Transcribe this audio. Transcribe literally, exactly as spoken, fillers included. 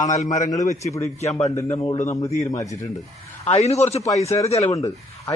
തണൽ മരങ്ങൾ വെച്ച് പിടിക്കാൻ ബണ്ടിന്റെ മുകളിൽ നമ്മൾ തീരുമാനിച്ചിട്ടുണ്ട്. അതിന് കുറച്ച് പൈസയുടെ ചിലവുണ്ട്.